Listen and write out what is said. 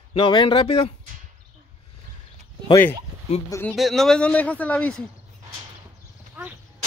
No, ven rápido. Oye, ¿no ves dónde dejaste la bici?